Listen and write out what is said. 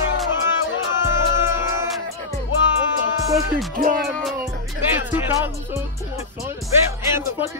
Oh my fucking god, bro. 2000, so come on, son. Fucking.